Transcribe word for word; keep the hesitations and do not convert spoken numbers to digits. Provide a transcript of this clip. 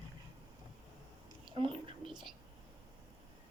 Ama çok güzel.